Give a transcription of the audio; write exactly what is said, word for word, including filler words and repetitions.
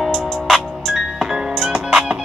(no speech)